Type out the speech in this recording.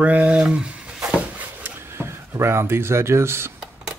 Brim, around these edges.